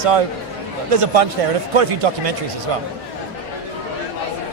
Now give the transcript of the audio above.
So there's a bunch there, and quite a few documentaries as well.